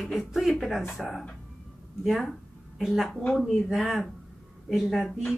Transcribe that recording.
Estoy esperanzada, ¿ya? En la unidad, en la